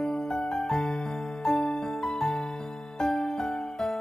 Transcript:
(no speech)